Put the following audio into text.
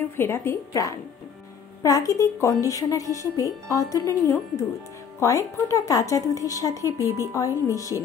ফেরাবে প্রাণ। প্রাকৃতিক কন্ডিশনার হিসেবে অতুলনীয় দুধ। কয়েক ফোঁটা কাঁচা দুধের সাথে বেবি অয়েল মিশিয়ে।